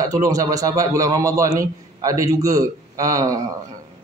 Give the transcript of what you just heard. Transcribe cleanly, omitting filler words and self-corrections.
Tolong sahabat-sahabat, bulan Ramadan ni ada juga.